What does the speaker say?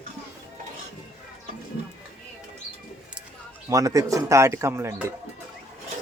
మొన్న తెచ్చిన తాటి కమ్మలండి.